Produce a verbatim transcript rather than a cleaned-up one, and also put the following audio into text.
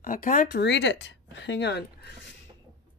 I can't read it. Hang on.